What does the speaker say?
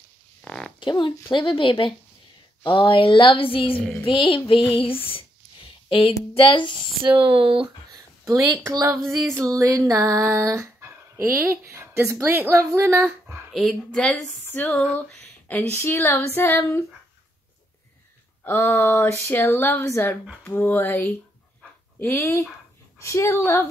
Come on, play with baby. Oh, he loves his babies. He does so. Blake loves his Luna. Eh? Does Blake love Luna? He does so. And she loves him. Oh, she loves her boy. Eh? She loves.